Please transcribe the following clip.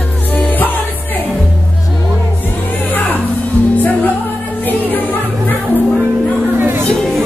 Call his name. Say, Lord, I need you right now, right now.